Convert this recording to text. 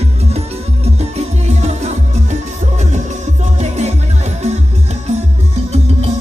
อีจี้โยกครับ สู้สู้เด็กๆมาหน่อย